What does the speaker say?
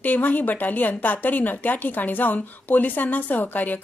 तेव्हा ही बटालियन तातडीनं त्या ठिकाणी जाऊन पोलिसांना सहकार्य.